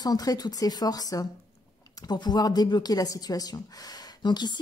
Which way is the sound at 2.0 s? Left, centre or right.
Left.